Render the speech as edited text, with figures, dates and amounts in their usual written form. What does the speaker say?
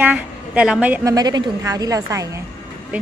แต่เราไม่มันไม่ได้เป็นถุงเท้าที่เราใส่ไง